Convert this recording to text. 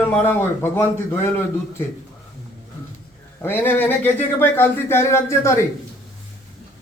માણસ હોય, ભગવાનથી ધોયેલો હોય દૂધથી. હવે એને કહેજે કે ભાઈ, કાલથી તૈયારી રાખજે તારી.